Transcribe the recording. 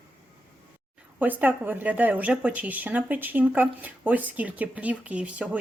Ось так виглядає вже почищена печінка. Ось скільки плівки і всього.